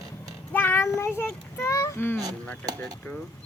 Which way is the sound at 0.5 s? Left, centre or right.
Left.